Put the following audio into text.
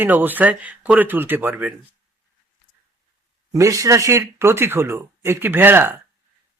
অবস্থায় করে তুলতে পারবেন। মেষ রাশির প্রতীক হল একটি ভেড়া।